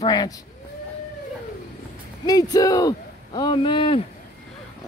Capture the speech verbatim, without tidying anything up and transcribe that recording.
Branch. Me too. Oh man.